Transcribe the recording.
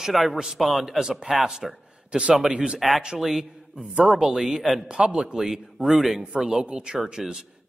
Should I respond as a pastor to somebody who's actually verbally and publicly rooting for local churches